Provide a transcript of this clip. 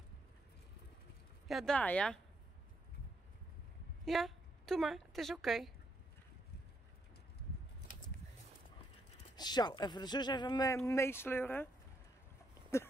Ja, daar ja. Ja, doe maar. Het is oké. Zo, even de zus even meesleuren.